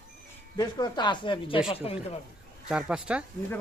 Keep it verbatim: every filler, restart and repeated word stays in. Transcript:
বেশ কয়েকটা আছে আর কি, চার পাঁচটা নিতে পারবে। চার পাঁচটা। নিতে।